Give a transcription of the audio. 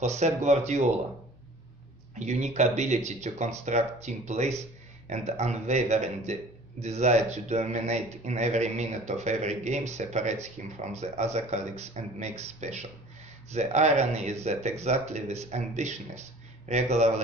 Josep Guardiola unique ability to construct team plays and unwavering desire to dominate in every minute of every game separates him from the other colleagues and makes special. The irony is that exactly this ambitiousness regularly